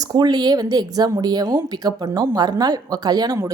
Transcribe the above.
ஸ்கூல்லையே வந்து exam முடியவும் pickup பண்ணோம். மறுநாள் கல்யாணம்.